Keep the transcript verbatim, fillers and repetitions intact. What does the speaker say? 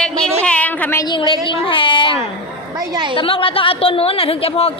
ล็กยิ่งแพงค่ะแม่ยิ่งเล็กยิ่งแพง ใบใหญ่ แต่มอกเราต้องเอาตัวนู้นน่ะถึงจะพอ